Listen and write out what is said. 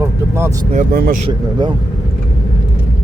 15 ни одной машины, да?